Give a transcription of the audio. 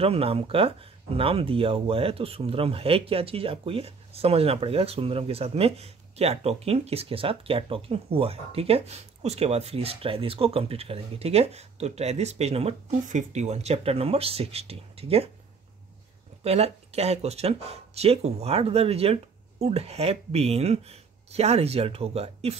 नाम का नाम दिया हुआ है, तो सुंदरम है क्या चीज़ आपको ये समझना पड़ेगा। सुंदरम के साथ में क्या टॉकिंग, किसके साथ क्या टॉकिंग हुआ है, ठीक है। उसके बाद फिर इस ट्राई this को कंप्लीट करेंगे, ठीक है। तो try this page number 251 chapter number 16, ठीक है। पहला क्या है question, check what the result would have been, क्या रिजल्ट होगा इफ।